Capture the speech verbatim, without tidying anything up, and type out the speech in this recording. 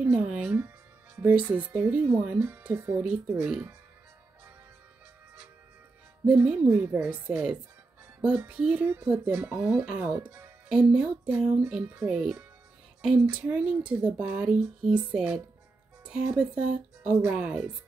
nine, verses thirty-one to forty-three. The memory verse says, But Peter put them all out and knelt down and prayed. And turning to the body, he said, Tabitha, arise.